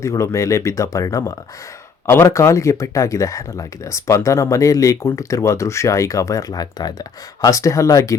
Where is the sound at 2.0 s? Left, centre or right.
Left.